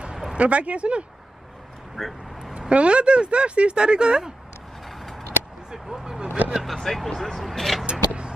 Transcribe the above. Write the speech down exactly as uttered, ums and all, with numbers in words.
Papá, ¿quieres uno? ¿Cómo no te gustó? Sí, está rico, ¿verdad? Sí se comen, los venden hasta secos esos. Secos.